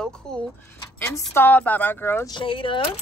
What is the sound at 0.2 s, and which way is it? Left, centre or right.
Speech, centre.